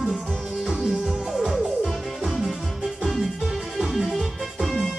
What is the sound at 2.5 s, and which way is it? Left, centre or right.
Music, centre.